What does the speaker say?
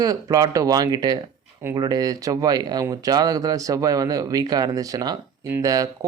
Plot வாங்கிட்டு உங்களுடைய செவ்வாய், உங்கள் ஜாதகத்தில் செவ்வாய் வந்து வீக்காக இருந்துச்சுன்னா இந்த.